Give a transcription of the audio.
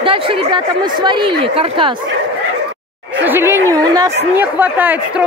Дальше, ребята, мы сварили каркас. К сожалению, у нас не хватает.